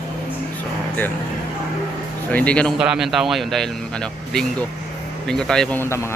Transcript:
So, ito yun. So, hindi ganun karami ang tao ngayon dahil ano, linggo. Linggo tayo pumunta mga.